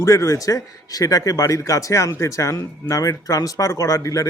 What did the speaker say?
দূরে রয়েছে, সেটাকে বাড়ির কাছে আনতে চান, নামের ট্রান্সফার করা ডিলারের।